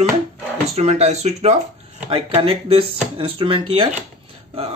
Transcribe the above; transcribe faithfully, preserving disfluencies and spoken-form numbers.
Instrument I switched off. I connect this instrument here. Uh,